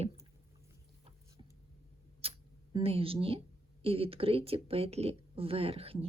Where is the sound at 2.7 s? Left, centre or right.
Right.